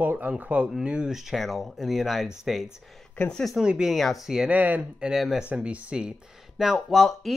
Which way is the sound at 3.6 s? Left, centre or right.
Centre.